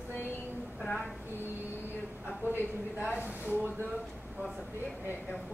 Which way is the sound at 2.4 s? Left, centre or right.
Right.